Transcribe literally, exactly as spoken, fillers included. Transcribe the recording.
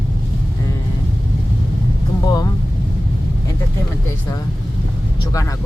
에, 금봄 엔터테인먼트에서 주관하고.